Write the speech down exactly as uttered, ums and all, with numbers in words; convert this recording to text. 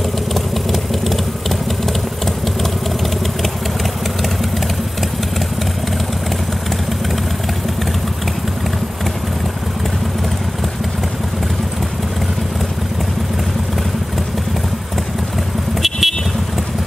(no speech)